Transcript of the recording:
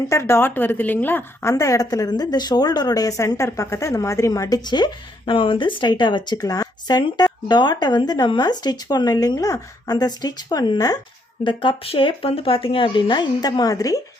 Centre dot வருது இல்லைங்களா, அந்த இடத்துல இருந்து இந்த ஷோல்டருடைய சென்டர் பக்கத்தை இந்த மாதிரி மடித்து நம்ம வந்து ஸ்ட்ரைட்டாக வச்சுக்கலாம். சென்டர் டாட்டை வந்து நம்ம ஸ்டிச் பண்ணோம் இல்லைங்களா, அந்த ஸ்டிச் பண்ண இந்த கப் ஷேப் வந்து பார்த்தீங்க அப்படின்னா இந்த மாதிரி.